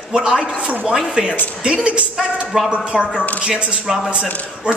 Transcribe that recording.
What I do for wine fans, they didn't expect Robert Parker or Jancis Robinson or